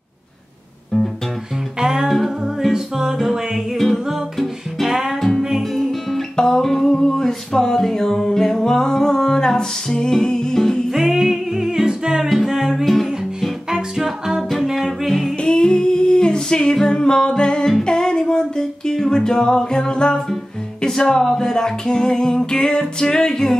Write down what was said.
L is for the way you look at me. O is for the only one I see. V is very, very extraordinary. E is even more than anyone that you adore can love. Is all that I can give to you.